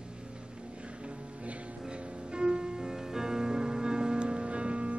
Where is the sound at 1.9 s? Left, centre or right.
Right.